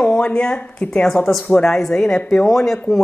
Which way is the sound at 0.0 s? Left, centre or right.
Centre.